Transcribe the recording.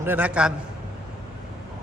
ด้วยนะกัน